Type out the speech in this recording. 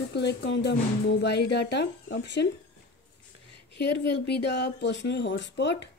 Click on the mobile data option. Here will be the personal hotspot.